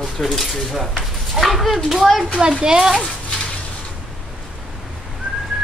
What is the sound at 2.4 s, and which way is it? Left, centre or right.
Speech, right.